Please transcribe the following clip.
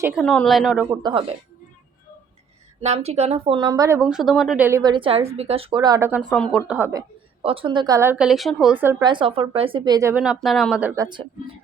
সেখানে অনলাইনে অর্ডার করতে হবে। নাম, ঠিকানা, ফোন নাম্বার এবং শুধুমাত্র ডেলিভারি চার্জ বিকাশ করে অর্ডার কনফার্ম করতে হবে। পছন্দের colour collection wholesale price, offer প্রাইসে পেয়ে যাবেন আপনারা আমাদের কাছে।